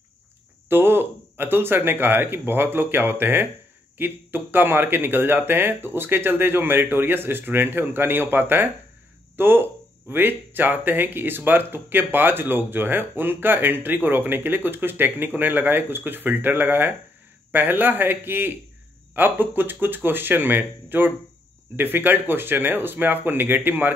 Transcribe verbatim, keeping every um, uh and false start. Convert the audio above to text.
तो अतुल सर ने कहा है कि बहुत लोग क्या होते हैं कि तुक्का मार के निकल जाते हैं, तो उसके चलते जो मेरिटोरियस स्टूडेंट है उनका नहीं हो पाता है। तो वे चाहते हैं कि इस बार तुक्केबाज लोग जो हैं उनका एंट्री को रोकने के लिए कुछ कुछ टेक्निक उन्हें लगाए, कुछ कुछ फिल्टर लगाए। पहला है कि अब कुछ कुछ क्वेश्चन में जो डिफ़िकल्ट क्वेश्चन है उसमें आपको निगेटिव मार्क।